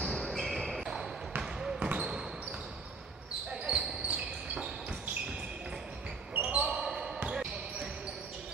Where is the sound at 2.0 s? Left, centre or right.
Centre.